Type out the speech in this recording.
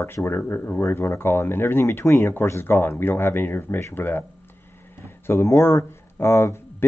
or whatever you want to call them, and everything between, of course, is gone. We don't have any information for that. So the more of